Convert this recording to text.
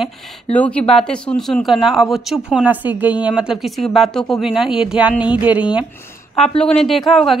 लोगों की बातें सुन सुन कर ना अब वो चुप होना सीख गई हैं, मतलब किसी की बातों को भी ना ये ध्यान नहीं दे रही हैं। आप लोगों ने देखा होगा।